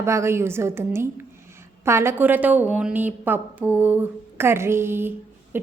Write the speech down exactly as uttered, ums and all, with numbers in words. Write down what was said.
బాగా యూజ్ అవుతుంది. పాలకూరతో ఓన్లీ పప్పు, కర్రీ.